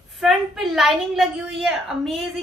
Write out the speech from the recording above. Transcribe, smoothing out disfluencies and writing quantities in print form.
Front पे lining लगी हुई है, अमेजिंग।